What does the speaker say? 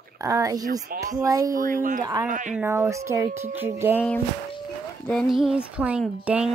He's playing, I don't know, a scary teacher game. Then he's playing Dang.